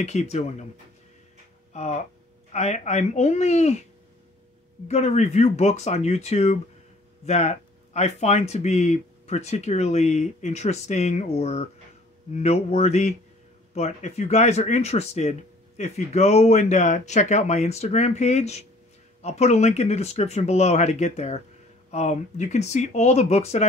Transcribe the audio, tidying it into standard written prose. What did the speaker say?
Keep doing them. I'm only going to review books on YouTube that I find to be particularly interesting or noteworthy. But if you guys are interested, if you go and check out my Instagram page, I'll put a link in the description below how to get there. You can see all the books that I